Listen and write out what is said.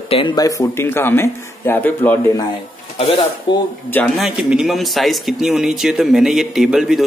10 bye 14 का हमें यहाँ पे प्लॉट देना है। अगर आपको जानना है कि मिनिमम साइज कितनी होनी चाहिए तो मैंने ये टेबल भी।